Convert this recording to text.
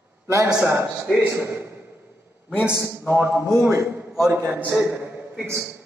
Plants are stationary, means not moving, or you can say that fixed.